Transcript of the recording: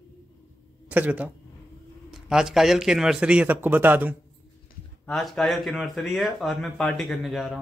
सच बताओ, आज काजल की एनिवर्सरी है, सबको बता दूं, आज काजल की एनिवर्सरी है और मैं पार्टी करने जा रहा हूँ।